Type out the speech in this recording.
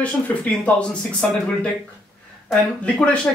15,600 will take, and liquidation.